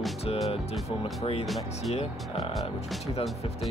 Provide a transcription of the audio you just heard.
To do Formula 3 the next year, which was 2015.